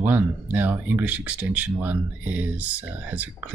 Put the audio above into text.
1. Now, English Extension 1 has a